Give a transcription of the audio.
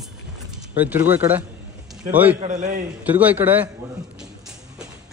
ಓಯ್, ತಿರುಗೋ ಈ ಕಡೆ. ಓಯ್, ತಿರುಗೋ ಈ ಕಡೆ.